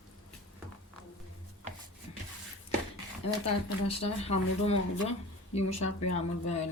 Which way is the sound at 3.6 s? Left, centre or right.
Centre.